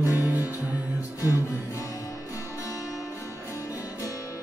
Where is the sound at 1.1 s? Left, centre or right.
Left.